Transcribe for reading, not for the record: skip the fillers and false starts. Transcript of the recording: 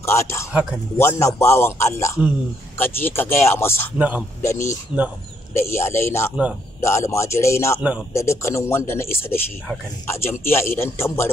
Buƙata. Haka ne. Wannan bawan Allah, ka je ka gaya masa da ni da iyalaina da almajiraina da dukkanin wanda na isa da shi Haka ne. a jam'iyya idan tambarin.